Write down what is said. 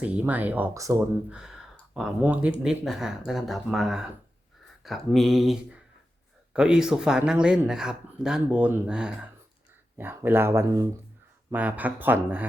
สีใหม่ออกโซน ม่วงนิดๆนะฮะได้ลำดับมา ครับมี เก้าอี้โซฟานั่งเล่นนะครับ ด้านบนนะฮะ เนี่ยเวลาวัน มาพักผ่อนนะฮะ